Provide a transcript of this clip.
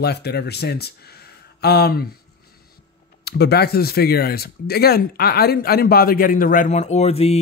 Left it ever since. But back to this Figuarts. Again, I didn't bother getting the red one or the